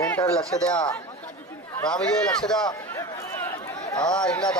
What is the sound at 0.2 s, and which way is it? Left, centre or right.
Speech, left.